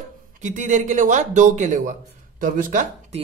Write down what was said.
कितनी देर के लिए हुआ, 2 के लिए हुआ, तो अभी उसका 3।